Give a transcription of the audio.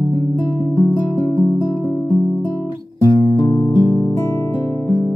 (no speech)